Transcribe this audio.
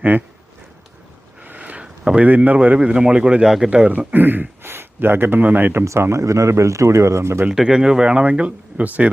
അപ്പോൾ ഇത് ഇന്നർ വരും. ഇതിന് മുകളിൽ കൂടെ ജാക്കറ്റാണ് വരുന്നത്. ജാക്കറ്റിന്റെ തന്നെ ഐറ്റംസാണ്. ഇതിനൊരു ബെൽറ്റ് കൂടി വരുന്നുണ്ട്. ബെൽറ്റൊക്കെ അങ്ങ് വേണമെങ്കിൽ യൂസ് ചെയ്ത്.